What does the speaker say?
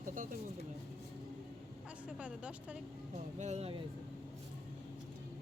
তাড়াতাড়ি বলতো না। আজকে কত, 10 তারিখ? হ্যাঁ, মেলা দিন আগে আইছে।